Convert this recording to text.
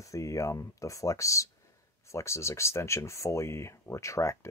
The Flex's extension fully retracted.